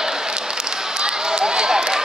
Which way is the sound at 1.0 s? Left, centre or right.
Right.